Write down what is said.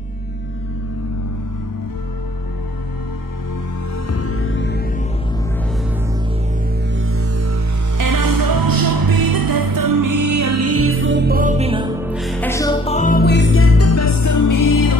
And I know she'll be the death of me, at least we'll both be numb. And she'll always get the best of me.